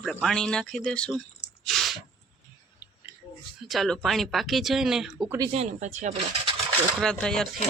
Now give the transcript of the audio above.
આપણે પાણી નાખી દઈશું. ચાલો, પાણી પાકી જાય ને ઉકળી જાય ને પછી આપણે ઢોકળા તૈયાર થઈ.